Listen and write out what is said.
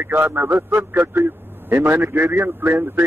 कहा, न western countries humanitarian plane से।